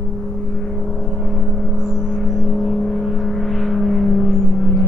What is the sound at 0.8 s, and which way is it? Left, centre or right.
Vehicle, centre.